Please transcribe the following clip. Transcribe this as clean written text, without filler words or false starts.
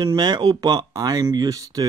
Metal, but I'm used to